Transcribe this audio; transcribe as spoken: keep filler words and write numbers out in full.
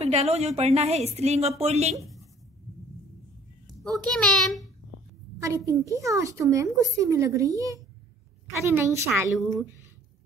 डालो जो पढ़ना है, स्त्रीलिंग और pulling. Okay ma'am. अरे पिंकी, आज तो मैम गुस्से में लग रही है। अरे नहीं शालू।